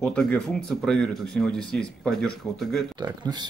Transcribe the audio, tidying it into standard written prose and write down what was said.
OTG функцию проверю, то есть у него здесь есть поддержка OTG. Так, ну все.